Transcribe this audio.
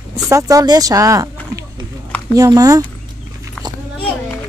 Sao cho liếc sao? Nhiều mà.